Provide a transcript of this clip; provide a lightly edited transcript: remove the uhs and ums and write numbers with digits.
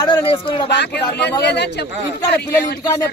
ఆడవాళ్ళని వేసుకుని ఈడ బాగుంటారు మా మగలు. ఇంటికాడ పిల్లలు ఇంటికాడనే.